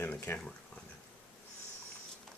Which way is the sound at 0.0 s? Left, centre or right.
Left.